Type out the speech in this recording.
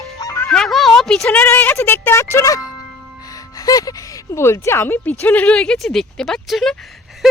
হ্যাঁ গো, ও পিছনে রয়ে গেছে, দেখতে পাচ্ছ না? বলছে আমি পিছনে রয়ে গেছি, দেখতে পাচ্ছ না?